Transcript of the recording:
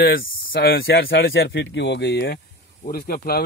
4-4.5 feet की हो गई है। और इसका फ्लावर।